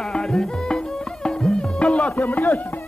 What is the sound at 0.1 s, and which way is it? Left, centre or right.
Music, centre.